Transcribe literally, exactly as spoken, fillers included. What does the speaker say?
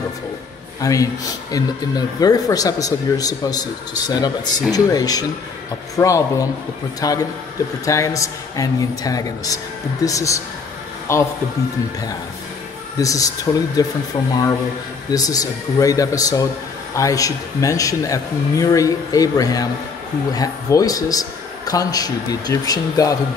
I mean, in, in the very first episode, you're supposed to, to set up a situation, a problem, the protagon-, the protagonist and the antagonist. But this is off the beaten path. This is totally different from Marvel. This is a great episode. I should mention F. Murray Abraham, who ha- voices Khonshu, the Egyptian god who